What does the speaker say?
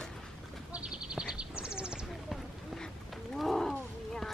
Whoa, Rihanna.